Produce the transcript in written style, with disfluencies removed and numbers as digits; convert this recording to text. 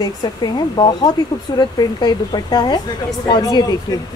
देख सकते हैं, बहुत ही खूबसूरत प्रिंट का ये दुपट्टा है। और ये देखिए।